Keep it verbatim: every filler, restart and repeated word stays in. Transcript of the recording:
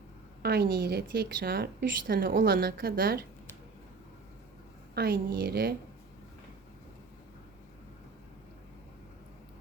Aynı yere tekrar üç tane olana kadar aynı yere.